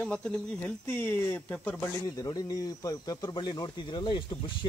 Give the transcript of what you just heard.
ಮತ್ತು ನಿಮಗೆ healthy pepper ಬಳ್ಳಿನಿದೆ ನೋಡಿ. ನೀವು ಪೆಪ್ಪರ್ ಬಳ್ಳಿ ನೋಡ್ತಿದ್ದೀರಲ್ಲ, ಎಷ್ಟು ಬುಷಿ.